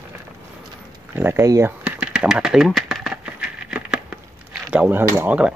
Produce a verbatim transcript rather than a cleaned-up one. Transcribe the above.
Là cây cẩm thạch tím. Chậu này hơi nhỏ các bạn.